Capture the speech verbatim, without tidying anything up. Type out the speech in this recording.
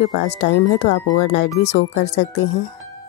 के पास टाइम है तो आप ओवरनाइट भी सोक कर सकते हैं।